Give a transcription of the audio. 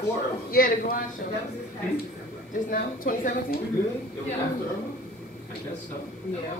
Yeah, the garage show. That was this past December. Just now, 2017? Really? It was after Irma? I guess so. Yeah.